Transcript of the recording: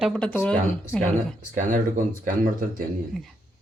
ಪಟ ಪಟ ತಗೊಳ್ಳೋದು. ಸ್ಕ್ಯಾನರ್ ಹಿಡ್ಕೊಂಡು ಸ್ಕ್ಯಾನ್ ಮಾಡ್ತಿರ್ತೀಯ ನೀ.